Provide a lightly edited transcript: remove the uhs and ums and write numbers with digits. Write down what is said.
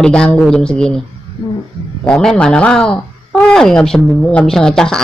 Diganggu jam segini. Komen mana mau. Oh, nggak bisa ngecas.